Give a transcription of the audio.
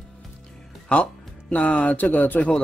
好，那这个最后的。